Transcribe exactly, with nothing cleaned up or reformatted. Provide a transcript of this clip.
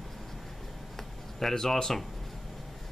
That is awesome.